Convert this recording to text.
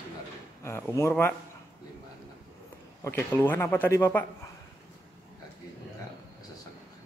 Umur Pak? 56. Oke, keluhan apa tadi Bapak? Kaki bengkak, sesek.